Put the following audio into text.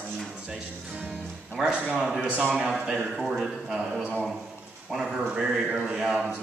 Union Station. And we're actually going to do a song now that they recorded. It was on one of her very early albums.